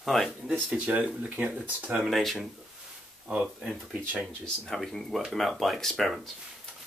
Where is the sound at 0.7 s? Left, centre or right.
Right.